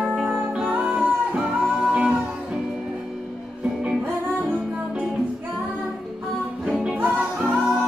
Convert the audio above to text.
Fly high. When I look up to the sky, I fly high.